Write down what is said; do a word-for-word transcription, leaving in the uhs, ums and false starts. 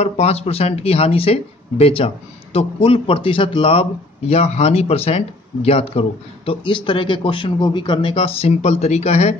पाँच परसेंट की हानि से बेचा, तो कुल प्रतिशत लाभ या हानि परसेंट ज्ञात करो। तो इस तरह के क्वेश्चन को भी करने का सिंपल तरीका है।